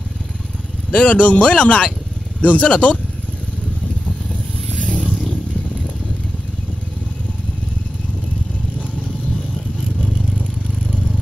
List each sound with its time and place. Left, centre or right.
0.9 s speech: left
4.7 s vehicle: centre